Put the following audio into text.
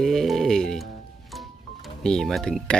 นี่มาถึงใก